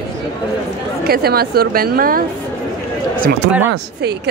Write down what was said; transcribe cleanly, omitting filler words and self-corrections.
Que se masturben más. ¿Se masturben más? Sí, que